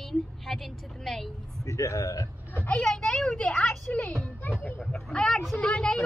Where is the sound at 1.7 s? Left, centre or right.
Left.